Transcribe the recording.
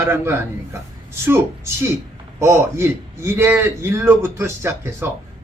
말하는 건 아니니까. 수, 치, 어, 일, 일의 일로부터 시작해서.